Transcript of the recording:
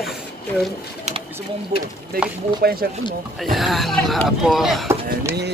Gusto mong buo. May buo pa yung cellphone mo. Ayan, mga apo. Ayan.